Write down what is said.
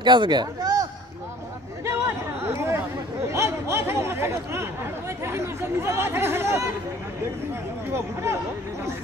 কাজ।